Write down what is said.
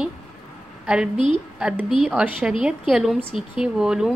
अरबी, अदबी और शरीयत के उलूम सीखे। वो उलूम।